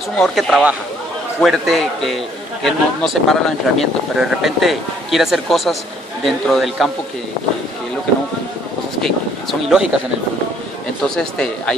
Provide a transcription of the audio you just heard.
Es un jugador que trabaja fuerte, que no se para los entrenamientos, pero de repente quiere hacer cosas dentro del campo que es lo que no, cosas que son ilógicas en el fútbol. Entonces ahí.